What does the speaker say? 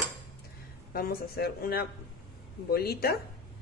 Vamos a hacer una bolita.